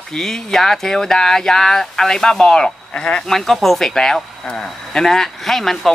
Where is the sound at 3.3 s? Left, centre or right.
Centre.